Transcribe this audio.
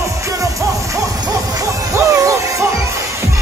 Get up, up, up, up, up, up, up.